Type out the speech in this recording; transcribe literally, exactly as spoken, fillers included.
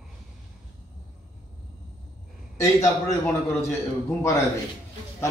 এই তারপরে মনে করো যে ঘুম পাড়ায় দেই।